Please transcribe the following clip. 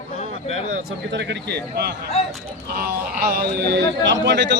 ಬೇರೆ ಸೊಕ್ಕಿತರ ಕಡಿಕೆ ಕಾಂಪೌಂಡ್ ಐತಲ್ಲ.